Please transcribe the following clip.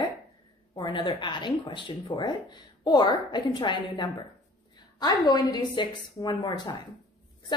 Or another adding question for it, or I can try a new number. I'm going to do 6 one more time.